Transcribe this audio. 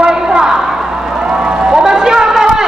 规划。我们希望各位。